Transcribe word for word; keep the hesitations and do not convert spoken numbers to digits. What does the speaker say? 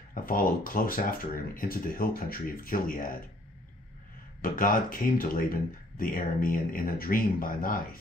and followed close after him into the hill country of Gilead. But God came to Laban the Aramean in a dream by night.